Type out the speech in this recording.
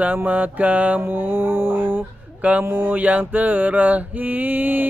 Sama kamu, kamu yang terakhir.